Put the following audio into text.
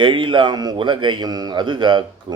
எழிலாம் உலகையும் அது காக்கும்.